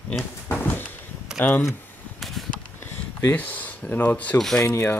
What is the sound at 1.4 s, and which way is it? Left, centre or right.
Speech, left.